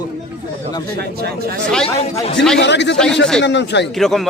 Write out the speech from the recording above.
যিনি মারা গেছে তার নাম শাহিন। কিরকম?